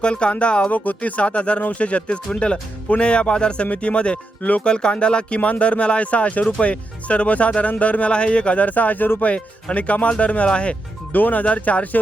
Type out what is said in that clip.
Local कांदा आवक होती 7936 क्विंटल. पुणे या बाजार समितीमध्ये लोकल कांद्याला किमान दर मिळाला आहे 600 रुपये, सर्वसाधारण दर मिळाला आहे 1600 रुपये आणि कमाल दर मिळाला आहे 2400.